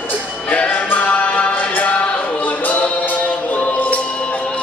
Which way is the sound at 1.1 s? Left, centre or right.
Left.